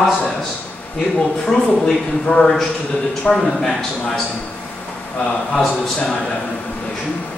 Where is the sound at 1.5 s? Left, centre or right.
Centre.